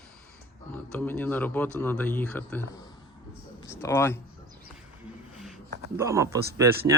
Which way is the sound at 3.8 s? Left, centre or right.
Centre.